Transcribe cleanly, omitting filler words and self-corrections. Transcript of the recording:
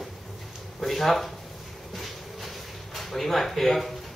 สวัสดีครับ วันนี้มาอัดเพลง